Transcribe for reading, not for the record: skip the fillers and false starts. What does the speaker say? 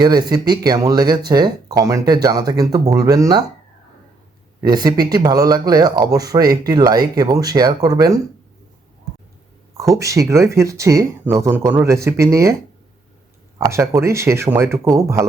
Recipe কেমন লেগেছে কমেন্টে জানাতে কিন্তু ভুলবেন না। রেসিপিটি ভালো লাগলে অবশ্যই একটি লাইক এবং শেয়ার করবেন। খুব শীঘ্রই ফিরছি নতুন কোনো রেসিপি নিয়ে। আশা করি সে সময়টুকু ভালো।